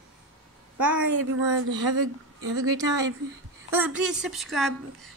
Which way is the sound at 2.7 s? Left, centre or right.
Centre.